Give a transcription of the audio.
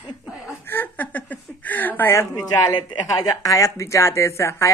Hayat mücadelesi, hayat mücadelesi.